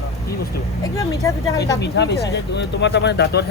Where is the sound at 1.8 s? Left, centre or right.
Left.